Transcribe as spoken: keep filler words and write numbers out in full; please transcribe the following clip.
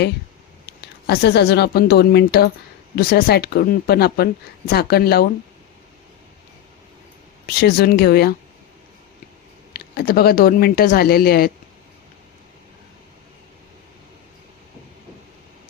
असंच अजून आपण दोन मिनटं दुसऱ्या साईडकडून पण आपण झाकण लावून शिजून घेऊया. आता बघा दोन मिनटं झालेली आहेत.